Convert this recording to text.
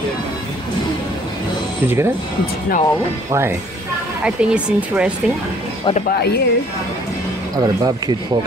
Did you get it? No. Why? I think it's interesting. What about you? I got a barbecued pork.